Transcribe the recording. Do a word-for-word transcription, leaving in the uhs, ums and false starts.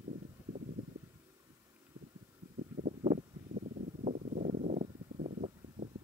(no speech)